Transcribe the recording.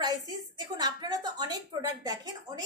Price is, দেখুন আপনারা তো অনেক প্রোডাক্ট দেখেন, অনেক।